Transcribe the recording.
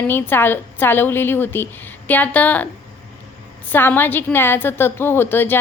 चालवलेली होती. त्यात सामाजिक न्यायाचं तत्त्व होतं.